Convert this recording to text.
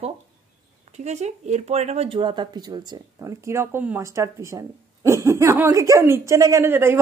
ঠিক আছে, এরপর এটা আবার জোড়াতাপ্পি চলছে, তাহলে কীরকম মাস্টার পিস আমি, আমাকে কেউ নিচ্ছে না কেন সেটাই।